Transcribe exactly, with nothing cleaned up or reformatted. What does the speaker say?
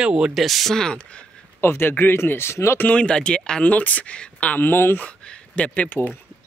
What the sound of the greatness, not knowing that they are not among the people.